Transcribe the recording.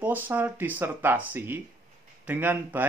Proposal disertasi dengan baik.